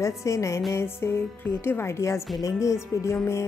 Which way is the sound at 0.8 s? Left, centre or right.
Left.